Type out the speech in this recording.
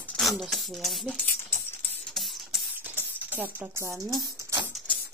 Bunu da sulayalım bir. Yapraklarını.